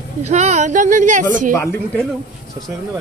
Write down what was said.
ହଁ, ଦନ୍ଦଣି ଆସିଛି। ବାଲି ମୁଠେଇଲୁ।